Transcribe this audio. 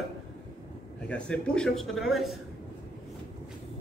Hay que hacer push-ups otra vez.